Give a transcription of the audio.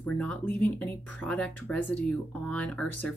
We're not leaving any product residue on our surface.